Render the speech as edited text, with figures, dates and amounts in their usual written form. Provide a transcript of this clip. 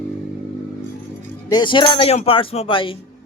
Di, sira na yung parts mo, bay.